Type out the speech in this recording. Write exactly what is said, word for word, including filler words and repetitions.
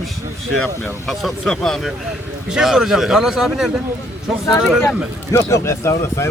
Şey yapmayalım. Hasat zamanı. Bir şey soracağım. Tarla sahibi nerede? Çok zarar verdin mi? Yok yok, estağfurullah.